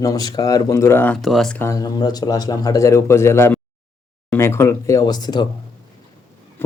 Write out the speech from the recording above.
নমস্কার বন্ধুরা, তো আজকে আমরা চলে আসলাম হাটহাজারী উপজেলা মেখল এ অবস্থিত।